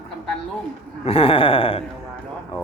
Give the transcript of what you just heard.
กำตันลุง โอ้